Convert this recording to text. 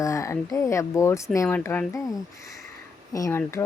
అంటే ఆ బోట్స్ని ఏమంటారు అంటే ఏమంటారు.